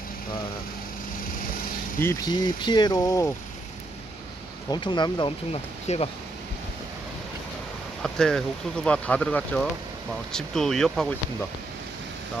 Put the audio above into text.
이 비 피해로 엄청납니다. 엄청나 피해가. 밭에 옥수수밭 다 들어갔죠. 막 집도 위협하고 있습니다. 자,